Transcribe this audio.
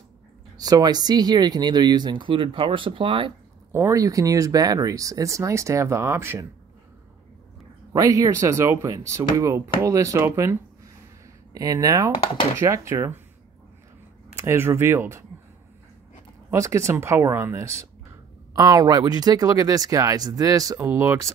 So I see here you can either use the included power supply or you can use batteries. It's nice to have the option. Right here it says open, so we will pull this open, and now the projector is revealed. Let's get some power on this. All right, would you take a look at this, guys? This looks